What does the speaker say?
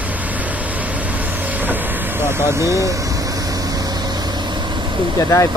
ก็ตอนนี้ เพิ่งจะได้